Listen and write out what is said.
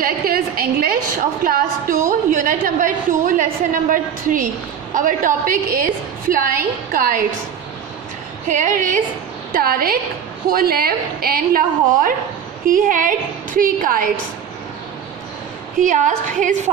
Subject is English of class 2, unit number 2, lesson number 3. Our topic is flying kites. Here is Tariq, who lived in Lahore. He had 3 kites. He asked his